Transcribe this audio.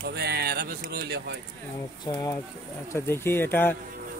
তবে এরা বছর হইলে হয়। আচ্ছা আচ্ছা, দেখি এটা।